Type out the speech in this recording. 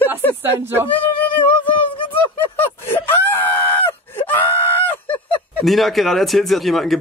Das ist dein Job. Wie du dir die Hose ausgezogen hast. Ah! Ah! Nina hat gerade erzählt, sie hat jemanden